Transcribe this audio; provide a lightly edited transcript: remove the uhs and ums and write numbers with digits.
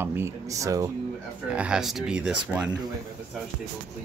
Meat, so it has to be this one.